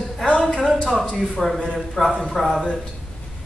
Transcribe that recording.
Alan, can I talk to you for a minute in private?